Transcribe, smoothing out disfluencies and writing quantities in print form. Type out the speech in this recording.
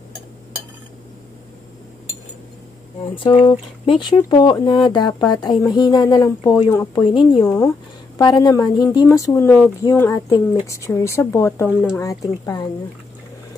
Ayan. So, make sure po na dapat ay mahina na lang po yung apoy ninyo para naman hindi masunog yung ating mixture sa bottom ng ating pan.